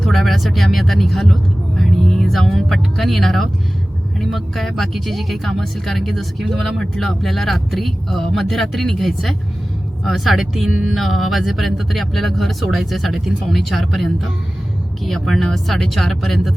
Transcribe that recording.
थोड्या वेळासाठी आम्ही आता निघालोत आणि जाऊन पटकन येणार आहोत. आणि मग काय बाकीची जी काही कामं असेल, कारण की जसं की मी तुम्हाला म्हटलं, आपल्याला रात्री मध्यरात्री निघायचं आहे. 3:30 वाजेपर्यंत तरी आपल्याला घर सोडायचं आहे, 3:30 3:45पर्यंत, की आपण 4:30पर्यंत.